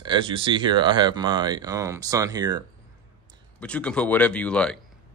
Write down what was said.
As you see here, I have my sun here, but you can put whatever you like.